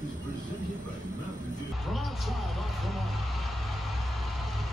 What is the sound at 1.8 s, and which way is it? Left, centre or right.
Speech, centre.